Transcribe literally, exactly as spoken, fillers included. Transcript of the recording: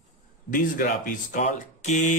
This graph is called K.